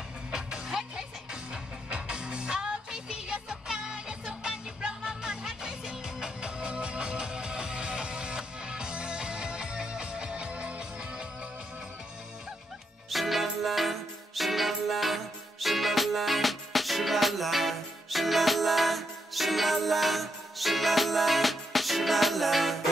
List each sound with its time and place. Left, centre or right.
0.3 s music: centre
13.1 s music: centre